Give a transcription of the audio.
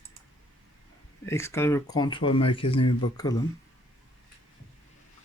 Excalibur kontrol merkezine bir bakalım.